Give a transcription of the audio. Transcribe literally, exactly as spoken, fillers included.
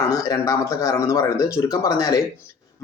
രണ്ടാമത്തെ കാരണം എന്ന് പറയുന്നത്. ചുരുക്കം പറഞ്ഞാൽ.